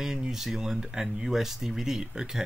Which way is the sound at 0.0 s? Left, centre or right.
Centre.